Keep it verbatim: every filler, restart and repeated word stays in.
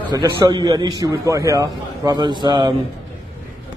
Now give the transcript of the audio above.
So just show you an issue we've got here, brothers. Um,